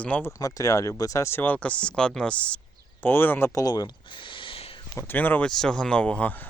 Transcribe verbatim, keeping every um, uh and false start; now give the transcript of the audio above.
З нових матеріалів, бо ця сівалка складена з половина на половину. От він робить з цього нового.